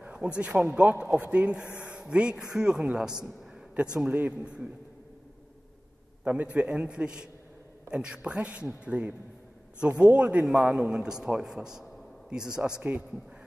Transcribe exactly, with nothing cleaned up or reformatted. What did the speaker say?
Und sich von Gott auf den Weg führen lassen, der zum Leben führt, damit wir endlich entsprechend leben, sowohl den Mahnungen des Täufers, dieses Asketen,